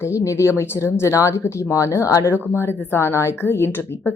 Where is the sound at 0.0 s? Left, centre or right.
Left.